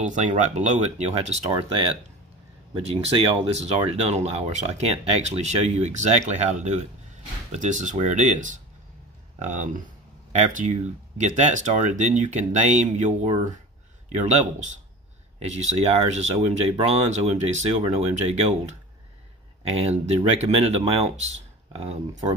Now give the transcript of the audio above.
Little thing right below it, and you'll have to start that. But you can see all this is already done on ours, so I can't actually show you exactly how to do it. But this is where it is. After you get that started, then you can name your levels. As you see, ours is OMJ Bronze, OMJ Silver, and OMJ Gold. And the recommended amounts for